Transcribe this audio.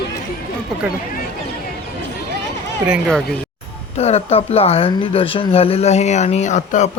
पकड प्रियंका काकीजी. तर आता आपलं आळंदी दर्शन झालेलं आहे आणि आता आपण.